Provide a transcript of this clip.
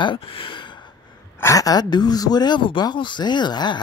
I do whatever, boss. Hell,